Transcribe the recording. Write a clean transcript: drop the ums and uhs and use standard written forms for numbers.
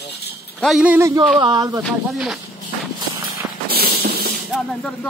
இல்லை இல்லை, இங்கே பாதி இல்லை. இந்த.